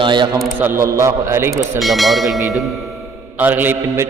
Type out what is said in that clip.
நாயகம் ஸல்லல்லாஹு அலைஹி வஸல்லம் அவர்கள் மீதும் அவர்களை பின்பற்றி.